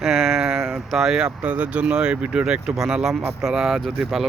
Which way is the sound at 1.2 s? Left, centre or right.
Right.